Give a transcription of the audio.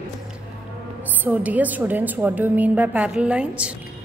So dear students, what do you mean by parallel lines?